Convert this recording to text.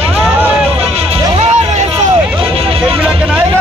షర్మిలక్క.